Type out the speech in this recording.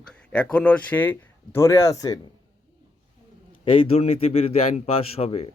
এখনও সে ধরে আছেন এই দুর্নীতি বিরোধী আইন পাশ হবে।